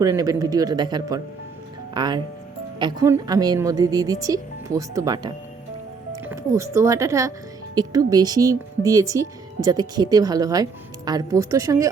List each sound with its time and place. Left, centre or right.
0.0 s speech: centre